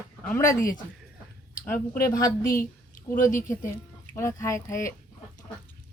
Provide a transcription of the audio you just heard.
আমরা দিয়েছি। আর পুকুরে ভাত দিই, কুড়ো দিই খেতে, ওরা খায় খায়।